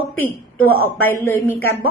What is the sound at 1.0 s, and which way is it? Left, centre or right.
Speech, centre.